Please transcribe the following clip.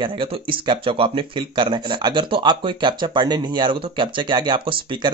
रहेगा, तो इस कैप्चा को आपने फिल करना है। अगर तो आपको एक कैप्चा पढ़ने नहीं आ रहा होगा तो कैप्चा के आगे आपको स्पीकर।